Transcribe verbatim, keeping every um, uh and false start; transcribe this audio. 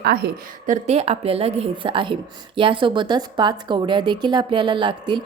आहे तर ते आपल्याला घ्यायचं आहे. यासोबतच पाच कवड्या देखील आपल्याला लागतील.